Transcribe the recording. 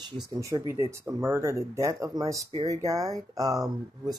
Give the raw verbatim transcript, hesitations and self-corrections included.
She's contributed to the murder, the death of my spirit guide, um, who is